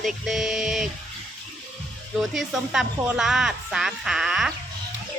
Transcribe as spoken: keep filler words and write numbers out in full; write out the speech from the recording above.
เด็กๆ อยู่ที่ส้มตำโคราชสาขา